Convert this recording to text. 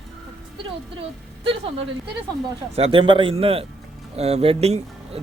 ഒത്തിരി ഒത്തിരി ഒത്തിരി സന്തോഷം, ഒത്തിരി സന്തോഷം. സത്യം പറഞ്ഞ ഇന്ന് വെഡിങ്.